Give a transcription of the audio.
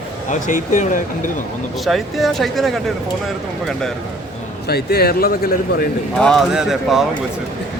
ആ ശൈത്യം ഇവിടെ കണ്ടിരുന്നോ വന്നപ്പോ? ശൈത്യനെ കണ്ടിരുന്നു, പോകുന്ന നേരത്ത് മുമ്പ് കണ്ടായിരുന്നു. ശൈത്യ കേരളന്നൊക്കെ എല്ലാവരും പറയുന്നുണ്ട്. ആ, അതെ അതെ, പാവം കൊച്ചു.